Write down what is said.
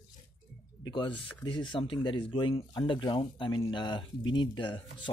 because this is something that is growing underground, I mean beneath the soil.